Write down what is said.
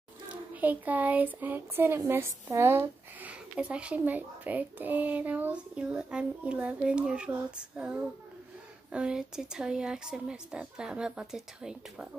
Hey guys, I accidentally messed up. It's actually my birthday and I'm 11 years old, so I wanted to tell you I accidentally messed up, but I'm about to turn 12.